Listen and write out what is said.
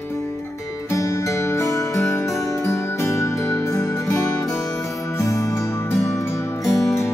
(no speech)